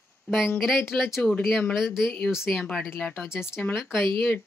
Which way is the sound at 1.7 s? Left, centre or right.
Left.